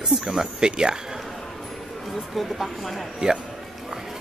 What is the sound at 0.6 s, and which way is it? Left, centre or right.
Speech, right.